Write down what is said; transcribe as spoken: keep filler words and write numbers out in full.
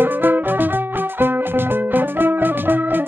(no speech)